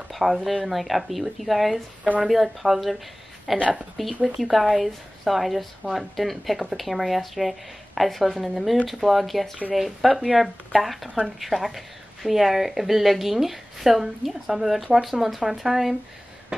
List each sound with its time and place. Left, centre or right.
0.1 s speech: centre